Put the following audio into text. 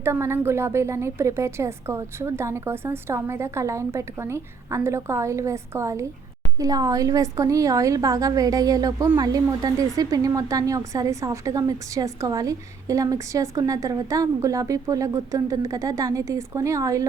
మనం గులాబీలని ప్రిపేర్ చేసుకోవచ్చు. దానికోసం స్టవ్ మీద కళాయిని పెట్టుకొని అందులో ఒక ఆయిల్ వేసుకోవాలి. ఇలా ఆయిల్ వేసుకొని ఈ ఆయిల్ బాగా వేడయ్యేలోపు మళ్ళీ మూతను తీసి పిండి మొత్తాన్ని ఒకసారి సాఫ్ట్గా మిక్స్ చేసుకోవాలి. ఇలా మిక్స్ చేసుకున్న తర్వాత గులాబీ పూల గుత్తు ఉంటుంది కదా, దాన్ని తీసుకొని ఆయిల్.